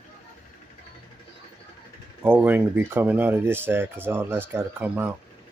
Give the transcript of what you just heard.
O-ring will be coming out of this side because all that's got to come out.